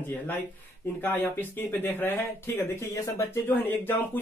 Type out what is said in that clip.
है। लाइक इनका यहाँ पे स्क्रीन पे देख रहे हैं, ठीक है। देखिए ये सब बच्चे जो है ना एग्जाम।